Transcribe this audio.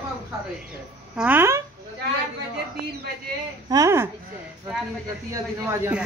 हाँ? 4 बजे, 3 बजे। हाँ।